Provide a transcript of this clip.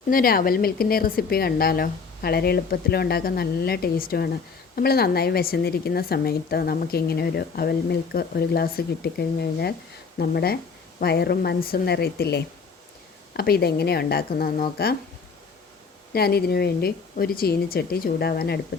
ഇന്നൊരു അവൽ മിൽക്കിന്റെ റെസിപ്പി കണ്ടാലോ? വളരെ എളുപ്പത്തിലുണ്ടാക്കാൻ നല്ല ടേസ്റ്റുമാണ്. നമ്മൾ നന്നായി വിശന്നിരിക്കുന്ന സമയത്ത് നമുക്കിങ്ങനെ ഒരു അവൽ മിൽക്ക് ഒരു ഗ്ലാസ് കിട്ടിക്കഴിഞ്ഞ് കഴിഞ്ഞാൽ നമ്മുടെ വയറും മനസ്സും നിറയത്തില്ലേ? അപ്പോൾ ഇതെങ്ങനെയാണ് ഉണ്ടാക്കുന്നതെന്ന് നോക്കാം. ഞാനിതിനു വേണ്ടി ഒരു ചീനിച്ചട്ടി ചൂടാവാൻ അടുപ്പത്ത്.